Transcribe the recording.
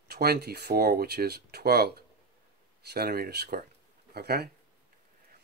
24, which is 12 centimeters squared. Okay?